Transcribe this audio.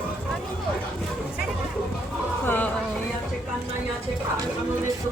Wow.